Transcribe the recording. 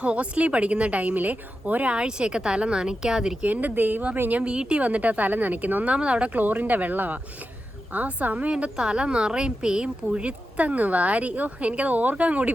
ഹോസ്റ്റലിൽ പഠിക്കുന്ന ടൈമിൽ ഒരാഴ്ചയൊക്കെ തല നനയ്ക്കാതിരിക്കും. എൻ്റെ ദൈവമേ, ഞാൻ വീട്ടിൽ വന്നിട്ടാണ് തല നനയ്ക്കുന്നത്. ഒന്നാമത് അവിടെ ക്ലോറിൻ്റെ വെള്ളമാണ്. ആ സമയം എൻ്റെ തല നിറയും പേയും പുഴുത്തങ്ങ് വാരി. ഓ, എനിക്കത് ഓർക്കാൻ കൂടി.